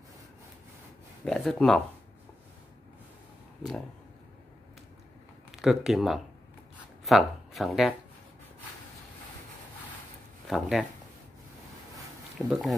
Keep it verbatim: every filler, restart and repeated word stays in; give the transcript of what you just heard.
Vẽ rất mỏng. Đấy. Cực kỳ mỏng, phẳng, phẳng đét, phẳng đét. Cái bước này.